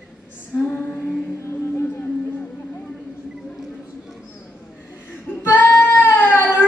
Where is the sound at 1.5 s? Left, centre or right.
Left.